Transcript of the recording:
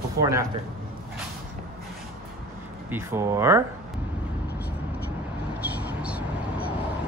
Before and after. Before.